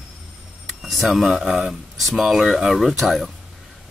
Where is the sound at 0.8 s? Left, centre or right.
Centre.